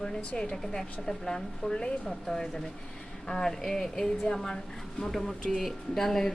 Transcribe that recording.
করে নিয়েছি। এটা কিন্তু একসাথে ব্লেন্ড করলেই ভর্তা হয়ে যাবে। আর এই যে আমার মোটামুটি ডালের।